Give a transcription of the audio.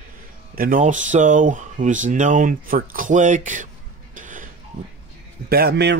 And also was known for Click, Batman.